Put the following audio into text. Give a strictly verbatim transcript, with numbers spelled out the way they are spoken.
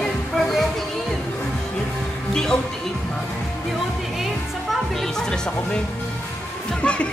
Burger King. Shit. D O T eight, ma. D O T eight. Sa pa, bili pa. Nai-stress ako, me.